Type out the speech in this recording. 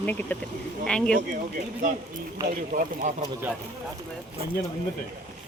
കിട്ടത്തില്ല. Thank you. ഒരു shot മാത്രം വെച്ചാൽ ഇങ്ങനെ നിന്നിട്ടേ.